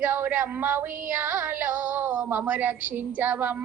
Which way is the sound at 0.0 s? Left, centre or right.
Right.